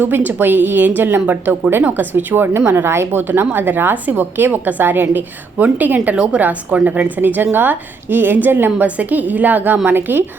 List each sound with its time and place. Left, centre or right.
0.0 s a woman's voice: right